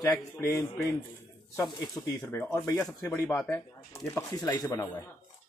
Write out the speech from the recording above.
Check, plane, print सब 130 रुपये का। और भैया सबसे बड़ी बात है, ये पक्की सिलाई से बना हुआ है।